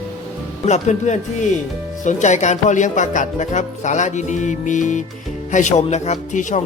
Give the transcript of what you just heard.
สำหรับเพื่อนๆที่สนใจการเพาะเลี้ยงปลากัดนะครับ สาระดีๆ มีให้ชมนะครับที่ช่อง